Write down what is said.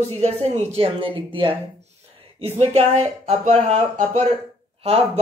Procedure से नीचे हमने लिख दिया है। इसमें क्या है, अपर हाफ।